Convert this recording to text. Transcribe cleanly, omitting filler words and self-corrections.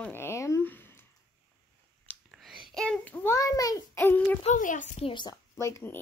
Name. And why am I, and you're probably asking yourself, like me,